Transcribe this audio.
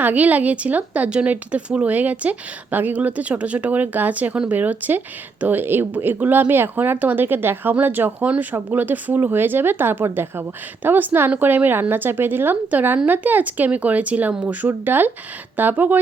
আগেই লাগিয়েছিলাম, তার জন্য এটাতে ফুল হয়ে গেছে। বাকিগুলোতে ছোট ছোট করে গাছ এখন বেরোচ্ছে। তো এগুলো আমি এখন আর তোমাদেরকে দেখাবো না, যখন সবগুলোতে ফুল হয়ে যাবে তারপর দেখাবো। তারপর স্নান করে আমি রান্না চাপিয়ে দিলাম। তো রান্নাতে আজকে আমি করেছিলাম মুসুর ডাল, তারপর।